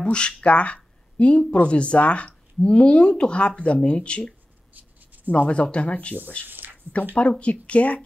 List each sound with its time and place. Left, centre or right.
0.0 s speech: centre
4.7 s writing: right
5.3 s speech: left
6.4 s a sound: right
7.2 s speech: left